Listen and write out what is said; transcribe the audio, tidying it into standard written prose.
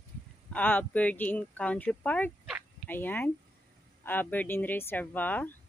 Aberdeen Country Park. Ayan. Aberdeen Reservoir.